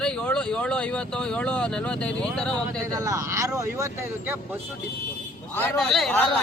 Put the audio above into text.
7, 7:50, 7:45 ಈ ತರ ಹೋಗ್ತೈತೆ. 6:55ಕ್ಕೆ ಬಸ್ಸು ಡಿಸ್ಪೋ.